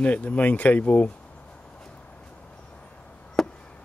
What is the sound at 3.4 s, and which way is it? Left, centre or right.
Chop, centre.